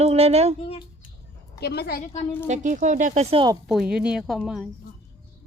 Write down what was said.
ลูกเร็ว นี่ไง เก็บมาใส่ด้วยกันนี่ลูก ๆตะกี้เขาได้กระสอบปุ๋ยอยู่นี่เขามา